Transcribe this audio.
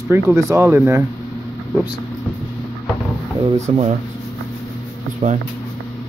Sprinkle this all in there. Whoops. A little bit somewhere else. It's fine.